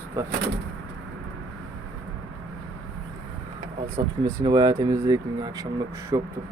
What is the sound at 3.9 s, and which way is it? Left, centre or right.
Speech, centre.